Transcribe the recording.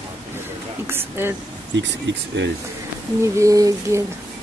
XL. XXL. Нивея гель.